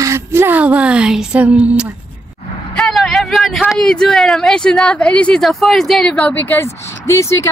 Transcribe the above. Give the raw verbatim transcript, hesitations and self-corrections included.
Flowers. Hello everyone, how you doing? I'm Asenath and this is the first daily vlog because this week.